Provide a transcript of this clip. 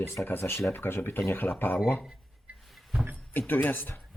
Jest taka zaślepka, żeby to nie chlapało. I tu jest.